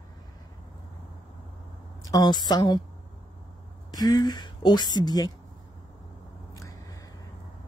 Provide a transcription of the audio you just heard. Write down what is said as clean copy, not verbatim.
On sent plus aussi bien.